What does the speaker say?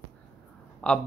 अब।